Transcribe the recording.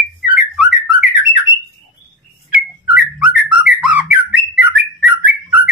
(no speech)